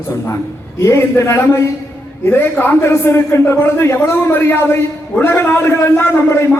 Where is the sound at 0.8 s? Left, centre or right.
Left.